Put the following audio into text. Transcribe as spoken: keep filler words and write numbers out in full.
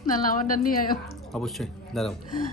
না, আমারটা নিয়ে আয়ো। অবশ্যই, দাঁড়াও।